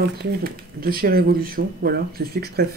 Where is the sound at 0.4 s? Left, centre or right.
Right.